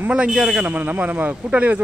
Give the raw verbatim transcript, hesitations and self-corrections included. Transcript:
நம்மளாம் இங்கே இருக்க நம்ம நம்ம நம்ம கூட்டாளிகளை.